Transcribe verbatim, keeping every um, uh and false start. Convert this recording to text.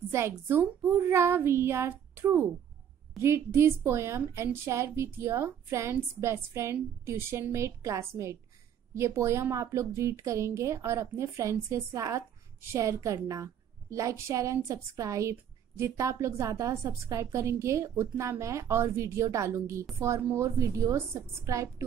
zag zoom, hurrah, we are through. Read this poem and share with your friends, best friend, tuition mate, classmate. ये poem आप लोग read करेंगे और अपने friends के साथ शेयर करना। Like, share and subscribe. जितना आप लोग ज़्यादा सब्सक्राइब करेंगे उतना मैं और वीडियो डालूंगी। For more video subscribe to.